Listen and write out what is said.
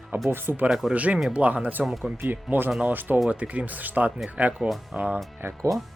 Або в супер еко режимі, благо на цьому компі можна налаштовувати, крім штатних еко.